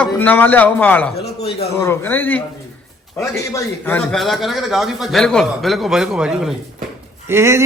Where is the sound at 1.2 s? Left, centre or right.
Left.